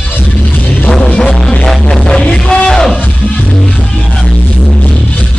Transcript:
¿Y cómo suena, mi gente? ¡Seguimos!